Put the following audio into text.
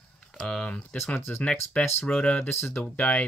This one's the next best Rota. This is the guy